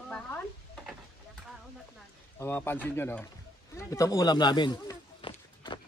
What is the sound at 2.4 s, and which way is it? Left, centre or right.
Speech, centre.